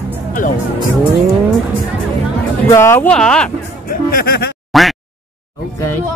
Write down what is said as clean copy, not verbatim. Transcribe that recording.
Hello. Bro, what up? Ok.